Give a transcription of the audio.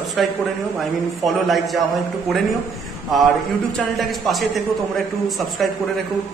Subscribe করে নিও, I mean follow like যা হয় একটু করে নিও। আর ইউটিউব চ্যানেলটাকে পাশে থেকেও তোমরা একটু সাবস্ক্রাইব করে রেখো।